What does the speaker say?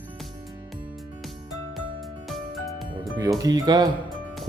그리고 여기가